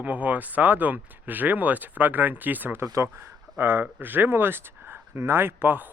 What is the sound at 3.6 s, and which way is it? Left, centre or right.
Speech, right.